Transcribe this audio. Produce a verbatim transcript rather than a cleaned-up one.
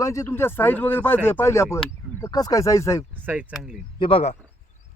फुलांची तुमच्या साईज वगैरे पाहिजे पाहिली आपण तर कसं काय साईज साहेब? साईज चांगली. हे बघा.